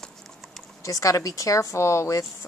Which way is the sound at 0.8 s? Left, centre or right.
Left.